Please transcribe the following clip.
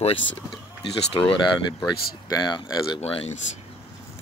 Breaks it. You just throw it out and it breaks it down as it rains.